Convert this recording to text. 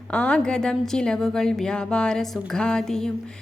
ആഗതം ചിലവുകൾ വ്യാപാര സുഖാദിയും.